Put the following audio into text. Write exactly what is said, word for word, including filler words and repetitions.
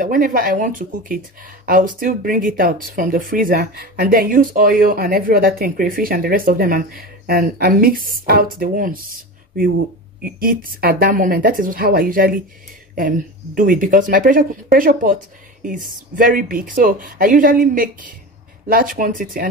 Whenever I want to cook it, I will still bring it out from the freezer and then use oil and every other thing, crayfish and the rest of them, and, and, and mix out the ones we will eat at that moment. That is how I usually um, do it, because my pressure pressure pot is very big, so I usually make large quantity. And